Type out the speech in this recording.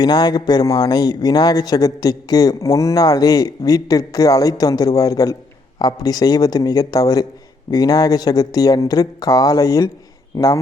விநாயகப் பெருமானை விநாயகர் சதுர்த்திக்கு முன்னாலே வீட்டிற்கு அழைத்து வந்துடுவார்கள். அப்படி செய்வது மிக தவறு. விநாயகர் சதுர்த்தி அன்று காலையில் நம்.